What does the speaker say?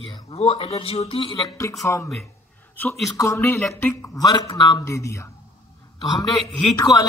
है, वो एनर्जी होती है इलेक्ट्रिक फॉर्म में। सो इसको हमने इलेक्ट्रिक वर्क नाम दे दिया। तो हमने हीट को अलग।